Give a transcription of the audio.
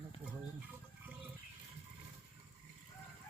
Kuha yun.